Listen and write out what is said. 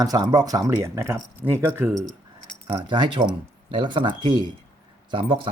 3บล็อก3เหรียญนะครับ นี่ก็คือ จะให้ชมในลักษณะที่ 3บล็อก